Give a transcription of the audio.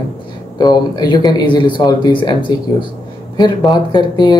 तो you can easily solve these MCQs। फिर बात करते हैं।